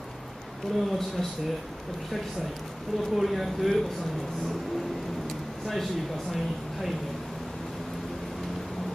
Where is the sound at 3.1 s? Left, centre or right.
Centre.